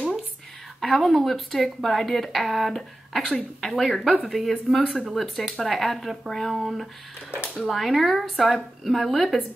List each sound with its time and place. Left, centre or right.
0.7 s speech: centre
7.2 s speech: left
7.6 s speech: centre